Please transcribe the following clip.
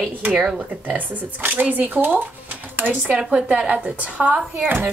Right here, look at this. This is crazy cool. We just got to put that at the top here, and there's